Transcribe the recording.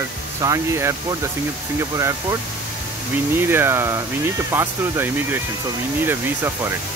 Changi Airport, the Singapore airport, we need to pass through the immigration, so we need a visa for it.